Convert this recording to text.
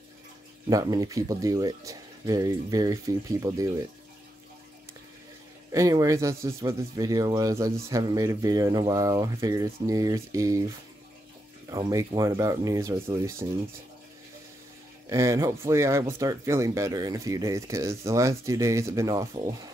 Not many people do it. Very, very few people do it. Anyways, that's just what this video was. I just haven't made a video in a while. I figured it's New Year's Eve. I'll make one about New Year's resolutions. And hopefully I will start feeling better in a few days, because the last 2 days have been awful.